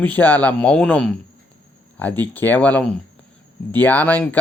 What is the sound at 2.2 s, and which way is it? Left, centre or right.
Speech, centre.